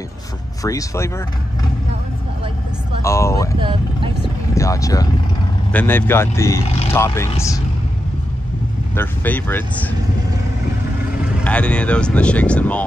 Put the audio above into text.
Freeze flavor? That one's got like the slush with the ice cream. Gotcha. Then they've got the toppings, their favorites. Add any of those in the shakes and malt.